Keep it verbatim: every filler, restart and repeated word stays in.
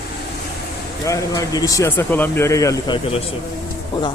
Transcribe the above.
Galiba girişi yasak olan bir yere geldik arkadaşlar. O da.